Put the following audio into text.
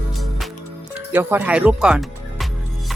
เดี๋ยวขอถ่ายรูปก่อน